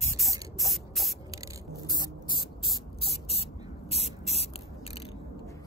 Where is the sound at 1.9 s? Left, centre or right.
Centre.